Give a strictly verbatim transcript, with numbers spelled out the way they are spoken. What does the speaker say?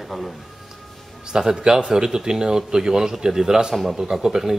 Καλό είναι. Στα θετικά θεωρείτε ότι είναι το γεγονός ότι αντιδράσαμε από το κακό παιχνίδι.